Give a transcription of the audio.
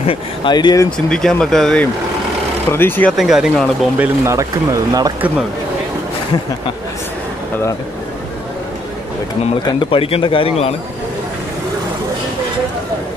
ഐഡിയയിലും ചിന്തിക്കാൻ പറ്റാതെയും പ്രതീക്ഷിക്കാത്തയും കാര്യങ്ങളാണ് ബോംബെയിൽ നടക്കുന്നത്. അതാണ്, അതൊക്കെ നമ്മൾ കണ്ട് പഠിക്കേണ്ട കാര്യങ്ങളാണ്.